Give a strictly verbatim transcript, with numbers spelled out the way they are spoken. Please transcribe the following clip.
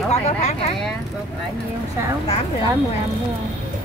Con có khác nè, lại nhiêu? Sáu tám mươi lăm phải không?